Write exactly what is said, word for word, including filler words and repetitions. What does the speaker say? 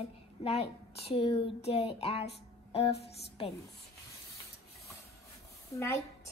Night to day as Earth spins. Night.